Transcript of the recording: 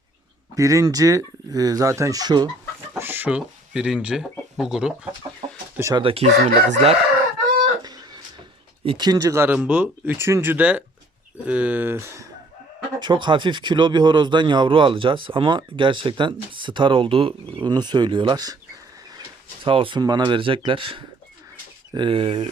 Birinci zaten şu birinci bu grup. Dışarıdaki İzmirli kızlar. İkinci karın bu. Üçüncü de çok hafif kilo bir horozdan yavru alacağız. Ama gerçekten star olduğunu söylüyorlar. Sağ olsun bana verecekler.